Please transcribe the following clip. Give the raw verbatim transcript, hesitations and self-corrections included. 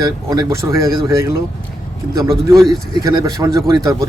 অনেক বছর হয়ে গেছে হয়ে গেল, কিন্তু আমরা যদিও এখানে ব্যবসা বাণিজ্য করি, তারপরে।